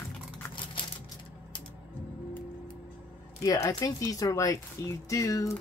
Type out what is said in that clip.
Yeah, I think these are like, you do